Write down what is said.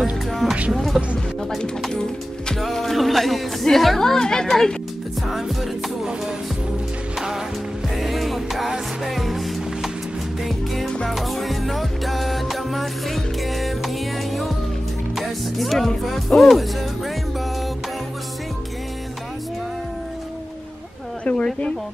Marshmallows. Nobody touch you. Nobody. Is our room better? The time for the two of us. I ain't got space. Thinking about growing older, done my thinking, me and you. Guess it's over. Oh. Was a rainbow, but we're sinking. Lost my. Is it working?